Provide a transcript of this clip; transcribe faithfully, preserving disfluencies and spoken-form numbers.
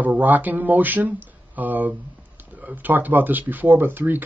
A rocking motion. Uh, I've talked about this before, but three